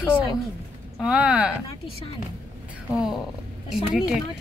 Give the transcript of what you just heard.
Irritate.